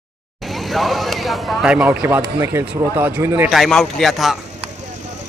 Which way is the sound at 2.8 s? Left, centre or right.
Right.